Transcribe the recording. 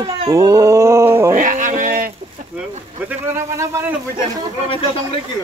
Oh. Betul kula napa-napa lho bocah niku. Kula mesel teng mriki lho.